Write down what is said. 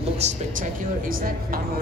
Looks spectacular. Is that unreal?